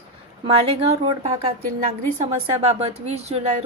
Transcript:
Malegaon road भागातील नागरी समस्याबाबत 20 जुलै.